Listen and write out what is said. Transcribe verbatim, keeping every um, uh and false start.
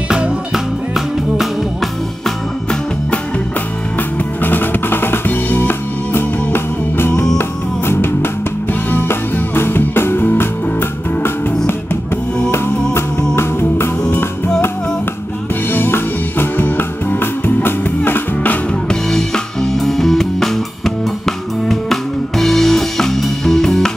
There you go.